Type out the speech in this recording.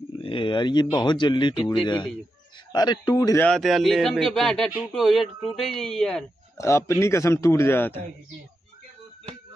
ए यार, ये बहुत जल्दी टूट जाए। अरे टूट जाते यार, ले। शीशम के बैट है, टूटो ये टूटे ही यार। अपनी कसम टूट जाता है।